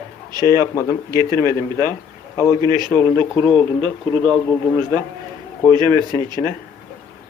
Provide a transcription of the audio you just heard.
Şey yapmadım, getirmedim bir daha. Hava güneşli olduğunda, kuru olduğunda, kuru dal bulduğumuzda koyacağım hepsini içine.